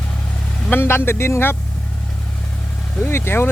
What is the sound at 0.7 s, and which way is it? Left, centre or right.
Speech, left.